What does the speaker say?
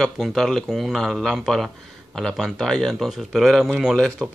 Apuntarle con una lámpara a la pantalla, entonces, pero era muy molesto.